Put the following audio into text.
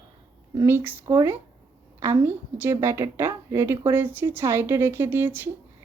Mix করে আমি যে ব্যাটারটা রেডি করেছি সাইডে রেখে দিয়েছি।